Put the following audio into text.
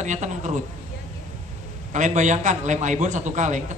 Ternyata mengkerut. Kalian bayangkan lem Aibon satu kaleng.